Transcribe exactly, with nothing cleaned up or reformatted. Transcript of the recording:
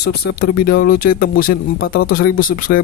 Subscribe terlebih dahulu cuy, tembusin empat ratus ribu subscriber.